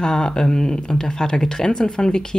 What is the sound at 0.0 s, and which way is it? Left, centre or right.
Speech, centre.